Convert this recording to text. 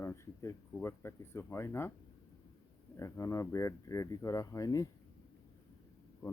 কারণ শীতে খুব একটা কিছু হয় না। এখনও বেড রেডি করা হয়নি।